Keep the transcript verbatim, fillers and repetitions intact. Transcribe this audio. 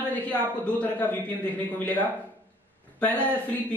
देखिए आपको दो तरह का V P N देखने को मिलेगा। पहला है फ्री।